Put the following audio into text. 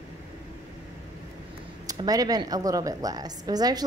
It might have been a little bit less. It was actually